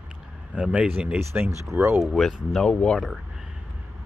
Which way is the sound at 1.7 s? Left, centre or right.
Right.